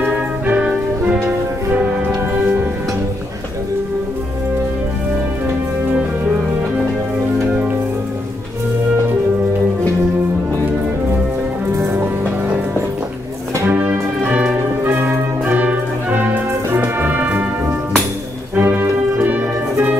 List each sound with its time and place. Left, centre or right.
0.0 s music: centre
13.7 s music: right
18.6 s music: right